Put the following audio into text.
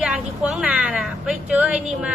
อย่างที่ขวางหน้าน่ะ ไปเจอไอ้นี่มา